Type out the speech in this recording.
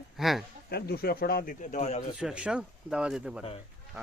হ্যাঁ। তাহলে 200-100 টাকা দিতে দেওয়া যাবে। 200-100 দেওয়া যেতে পারে। হ্যাঁ।